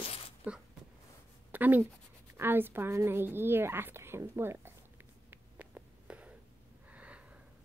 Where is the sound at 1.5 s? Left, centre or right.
Right.